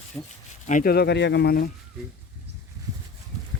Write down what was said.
અહીં તો કરીએ કે માંદણું.